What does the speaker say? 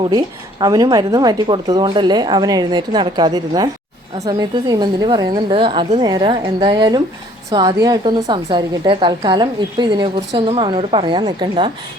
കൂടി അവന് മരുന്ന് മാറ്റി കൊടുത്തത് കൊണ്ടല്ലേ അവൻ എഴുന്നേറ്റ് നടക്കാതിരുന്നത്. ആ സമയത്ത് സീമന്തിനി പറയുന്നുണ്ട്, അത് നേരെ, എന്തായാലും സ്വാതിയായിട്ടൊന്ന് സംസാരിക്കട്ടെ, തൽക്കാലം ഇപ്പം ഇതിനെക്കുറിച്ചൊന്നും അവനോട് പറയാൻ നിൽക്കണ്ട.